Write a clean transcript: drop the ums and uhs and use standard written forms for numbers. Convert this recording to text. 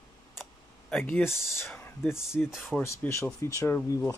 I guess that's it for special feature. We will